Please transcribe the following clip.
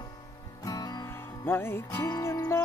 My king and my